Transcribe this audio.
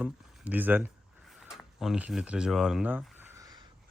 Dizel 12 litre civarında.